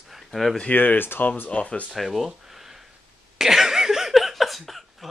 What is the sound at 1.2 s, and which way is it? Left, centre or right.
Speech, left.